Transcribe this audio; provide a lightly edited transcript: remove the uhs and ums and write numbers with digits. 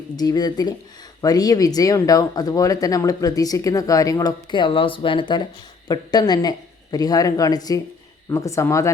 ജീവിതത്തിൽ വലിയ വിജയം ഉണ്ടാവും. അതുപോലെ തന്നെ നമ്മൾ പ്രതീക്ഷിക്കുന്ന കാര്യങ്ങളൊക്കെ അള്ളാഹു സുബ്ഹാനഹു വ തആല പെട്ടെന്ന് തന്നെ പരിഹാരം കാണിച്ച് നമുക്ക് സമാധാനം.